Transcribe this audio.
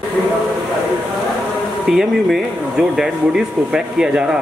TMU में जो dead bodies को पैक किया जा रहा।